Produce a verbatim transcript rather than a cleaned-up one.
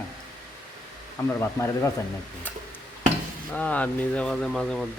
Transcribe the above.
আপনার ভাত মারে দেবার চান নাকি? না, নিজে মাঝে মাঝে মধ্যে।